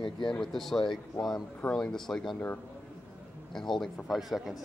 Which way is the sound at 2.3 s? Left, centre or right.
Left.